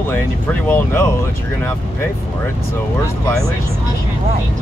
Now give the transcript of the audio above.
Lane, you pretty well know that you're going to have to pay for it. So where's the violation? Keep right.